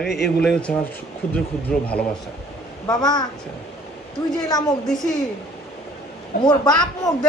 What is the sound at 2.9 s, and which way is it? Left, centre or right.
Speech, centre.